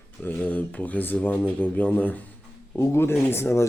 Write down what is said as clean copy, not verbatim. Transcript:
Pokazywane, robione. U góry nic na razie.